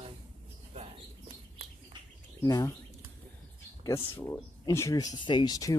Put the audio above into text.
Now, I guess we'll introduce the stage 2